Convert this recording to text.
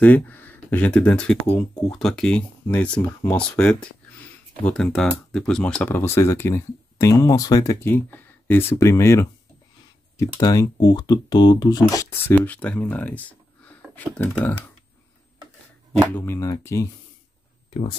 A gente identificou um curto aqui nesse MOSFET. Vou tentar depois mostrar para vocês aqui, né? Tem um MOSFET aqui, esse primeiro, que está em curto todos os seus terminais. Deixa eu tentar iluminar aqui, que eu